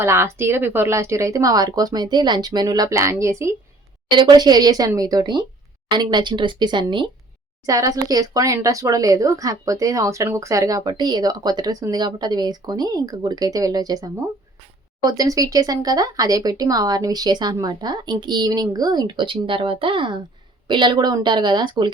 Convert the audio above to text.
Last year, before last year అయితే మా వారి కోసం అయితే లంచ్ మెనూలా ప్లాన్ చేసి నేను కూడా షేర్ చేశాను మీతోటి, ఆయనకి నచ్చిన రెసిపీస్ అన్నీ. ఈసారి అసలు చేసుకోవడం ఇంట్రెస్ట్ కూడా లేదు. కాకపోతే సంవత్సరానికి ఒకసారి కాబట్టి ఏదో కొత్త డ్రెస్ ఉంది కాబట్టి అది వేసుకొని ఇంకా గుడికి అయితే వెళ్ళొచ్చేసాము. పొద్దున్న స్వీట్ చేశాను కదా, అదే పెట్టి మా వారిని విష్ చేశాను అనమాట. ఇంక ఈవినింగ్ ఇంటికి వచ్చిన తర్వాత పిల్లలు కూడా ఉంటారు కదా స్కూల్కి.